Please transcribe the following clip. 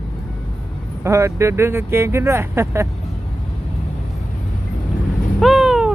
เออดึงกางเกงขึ้นด้วย